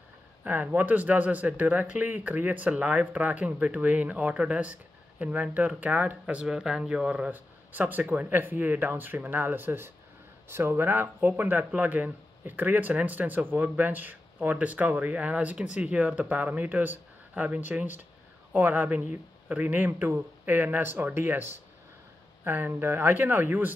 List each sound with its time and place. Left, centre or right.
0.4 s speech: right
19.9 s speech: right